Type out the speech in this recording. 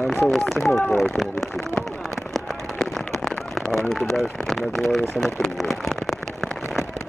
Co odstřihnout, vole, tomu ruku. A hlavně to bude hned, vole, zase mokrý, vole.